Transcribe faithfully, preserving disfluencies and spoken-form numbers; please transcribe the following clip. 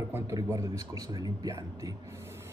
Per quanto riguarda il discorso degli impianti.